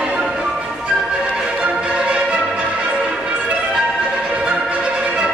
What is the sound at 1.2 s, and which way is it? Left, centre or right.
Music, centre.